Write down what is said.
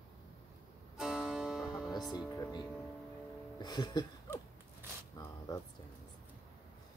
We're having a secret meeting. No, that's dangerous.